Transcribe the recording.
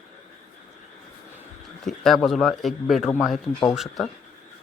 ती या बाजूला एक बेडरूम आहे, तुम्ही पाहू शकता.